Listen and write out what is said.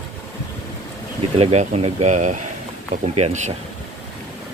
Hindi talaga ako nagpakumpiyansa.